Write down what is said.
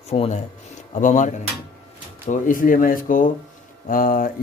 Phone है। अब हमारे करेंगे तो इसलिए मैं इसको।